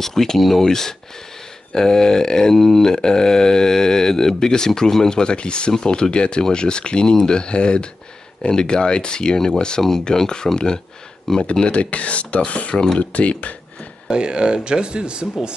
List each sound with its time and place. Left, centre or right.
0.0 s speech: centre
11.6 s speech: left
12.7 s speech: centre
13.1 s speech: left
14.0 s speech: right